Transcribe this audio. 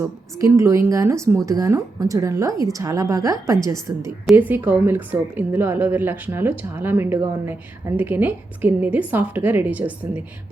Skin గ్లోయింగ్గాను స్మూత్గాను ఉంచడంలో ఇది చాలా బాగా పనిచేస్తుంది. దేశీ cow milk soap, ఇందులో అలోవెరా లక్షణాలు చాలా మెండుగా ఉన్నాయి. అందుకనే స్కిన్ ఇది సాఫ్ట్గా రెడీ చేస్తుంది.